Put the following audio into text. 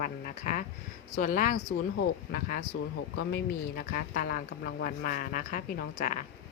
วันนะคะ ส่วนล่าง 06 นะคะ 06 ก็ไม่มีนะคะ ตารางกำลังวันมานะคะ พี่น้องจ๋า